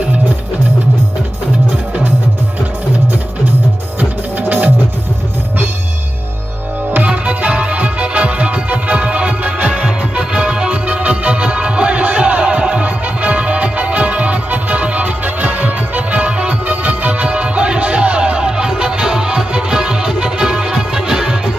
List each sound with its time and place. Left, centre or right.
4.0 s music: right
7.1 s music: right